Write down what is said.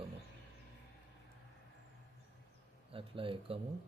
આટલા એકમો.